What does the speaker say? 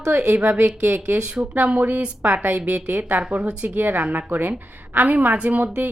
তো এইভাবে কে কে শুকনা মরিচ পাটায় বেটে তারপর হচ্ছে গিয়ে রান্না করেন। আমি মাঝে মধ্যে।